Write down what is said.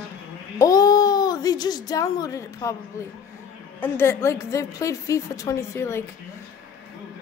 Oh, they just downloaded it probably. And that, like, they've played FIFA 23 like.